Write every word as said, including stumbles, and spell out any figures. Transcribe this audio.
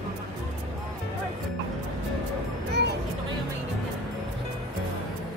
Dito kayo, mainit na.